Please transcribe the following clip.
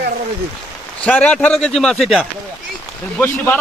18.5 KG মাছ এটা।